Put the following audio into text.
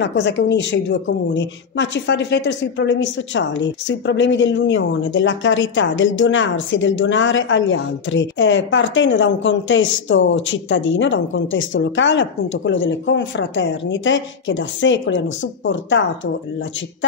Una cosa che unisce i due comuni, ma ci fa riflettere sui problemi sociali, sui problemi dell'unione, della carità, del donarsi, del donare agli altri. Partendo da un contesto cittadino, da un contesto locale, appunto quello delle confraternite, che da secoli hanno supportato la città.